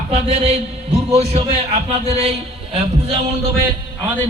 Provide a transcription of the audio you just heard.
আপনাদের এই দুর্গোৎসবে, আপনাদের এই পূজা মণ্ডপে আমাদের।